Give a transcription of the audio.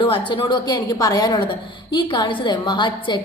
അച്ഛനോടും ഒക്കെ എനിക്ക് പറയാനുള്ളത്. ഈ കാണിച്ചത് മഹാ.